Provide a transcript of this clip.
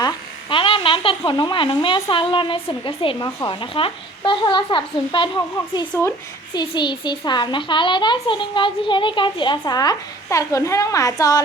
ร้านอาบน้ำตัดขนน้องหมาน้องแมวซาลอนในสวนเกษตรมขนะคะ เบอร์โทรศัพท์ 0866404443 นะคะ และได้ส่วนหนึ่งเราจะใช้ในการจิตอาสา ตัดขนให้น้องหมาจร